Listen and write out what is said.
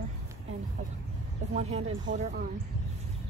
And like with one hand and hold her arm.